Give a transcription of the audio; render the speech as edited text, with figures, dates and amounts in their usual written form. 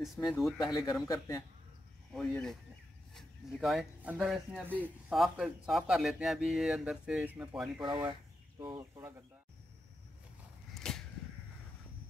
इसमें दूध पहले गर्म करते हैं और ये देखते हैं, दिखाएं अंदर। इसमें अभी साफ़ कर लेते हैं। अभी ये अंदर से इसमें पानी पड़ा हुआ है तो थोड़ा गंदा है।